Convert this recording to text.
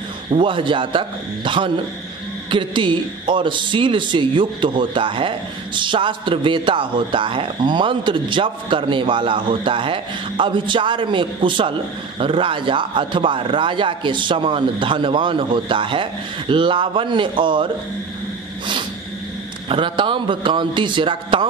वह जातक धन, कृति और शील से युक्त होता है, शास्त्रवेता होता है, मंत्र जप करने वाला होता है, अभिचार में कुशल राजा अथवा राजा के समान धनवान होता है, लावण्य और रक्तांभ कांति से।